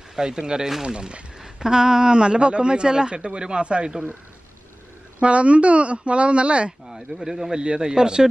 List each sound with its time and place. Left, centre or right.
0.1 s a man's voice: centre
1.4 s a man's voice: centre
5.2 s a man's voice: right
6.9 s a man's voice: centre